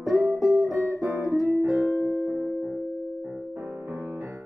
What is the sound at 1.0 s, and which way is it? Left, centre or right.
Music, right.